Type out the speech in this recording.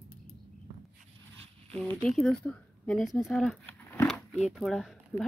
तो देखिए दोस्तों, मैंने इसमें सारा ये थोड़ा भर।